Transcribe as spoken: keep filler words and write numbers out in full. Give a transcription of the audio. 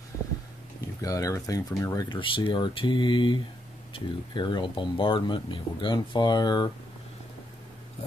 You've got everything from your regular C R T to aerial bombardment, naval gunfire,